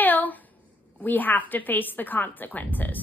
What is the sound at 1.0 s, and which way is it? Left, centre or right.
A woman's voice, left.